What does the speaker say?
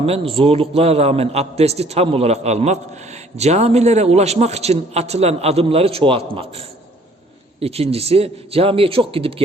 Zorluklara rağmen abdesti tam olarak almak, camilere ulaşmak için atılan adımları çoğaltmak. İkincisi, camiye çok gidip